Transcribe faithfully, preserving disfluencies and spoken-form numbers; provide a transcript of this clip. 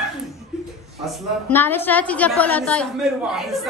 أصلا. معلش هاتي دي اكلها طيب. نستحملوا بعض.